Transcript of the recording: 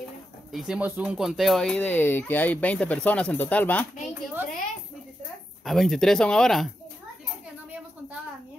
Hicimos un conteo ahí de que hay 20 personas en total, ¿va? 23. 23. ¿A 23 son ahora? Sí, porque no habíamos contado a mí.